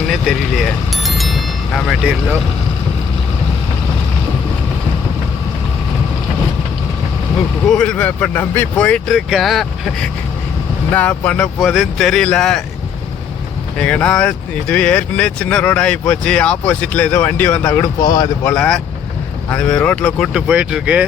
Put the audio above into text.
தெரியலையே. நான் மெட்டீரியலோ கூகுள் மேப்பை நம்பி போயிட்டுருக்கேன். என்ன பண்ண போகுதுன்னு தெரியல. எங்கன்னா இது ஏற்கனவே சின்ன ரோடு ஆகி போச்சு. ஆப்போசிட்டில் ஏதோ வண்டி வந்தால் கூட போகாது போல். அந்த மாதிரி ரோட்டில் கூப்பிட்டு போயிட்டுருக்கு.